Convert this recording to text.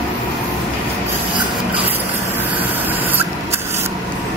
(no speech)